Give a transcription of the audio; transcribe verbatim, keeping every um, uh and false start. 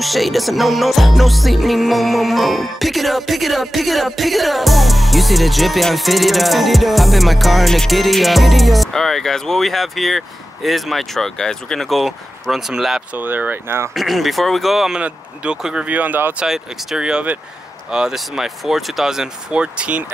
Shade, that's a no, no, no sleep, need more, more, more. Pick it up, pick it up, pick it up, pick it up. You see the drippy, I'm fitted up. Hop in my car and the giddy up. All right, guys, what we have here is my truck, guys. We're gonna go run some laps over there right now. Before we go, I'm gonna do a quick review on the outside exterior of it. Uh, this is my Ford two thousand fourteen.